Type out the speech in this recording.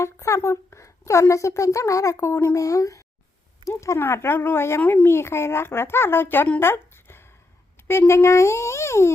ถ้าจนแล้วสิเป็นจังไหนล่ะกูนี่แม่ นี่ขนาดเรารวยยังไม่มีใครรักแล้วถ้าเราจนแล้ว เป็นยังไง?